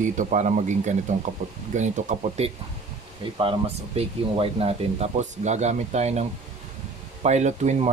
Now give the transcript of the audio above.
Dito para maging ganito kaputi. Okay, para mas opaque yung white natin. Tapos gagamit tayo ng Pilot Twin.